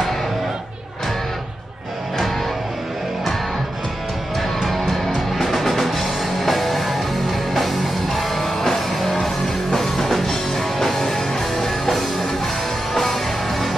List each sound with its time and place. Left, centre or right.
4.4 s music: centre